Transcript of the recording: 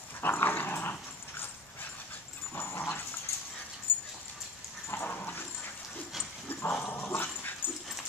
(no speech)